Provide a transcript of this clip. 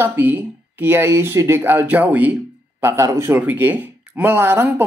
Tapi Kiai Siddiq Al-Jawi, pakar usul fikih, melarang.